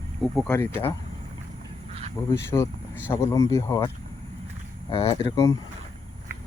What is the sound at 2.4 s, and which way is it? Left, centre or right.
Speech, centre.